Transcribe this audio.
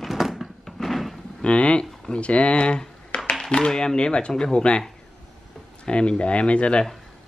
Đấy, mình sẽ nuôi em đấy vào trong cái hộp này. Đây, mình để em ấy ra đây.